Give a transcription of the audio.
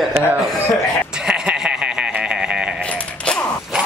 House.